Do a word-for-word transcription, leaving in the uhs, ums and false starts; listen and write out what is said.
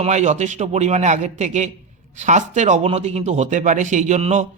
সময় যথেষ্ট পরিমাণে আগের থেকে স্বাস্থ্যের অবনতি কিন্তু হতে পারে, সেই জন্য।